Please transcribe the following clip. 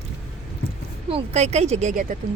હું કઈ કઈ જગ્યાએ ગયા હતા તું?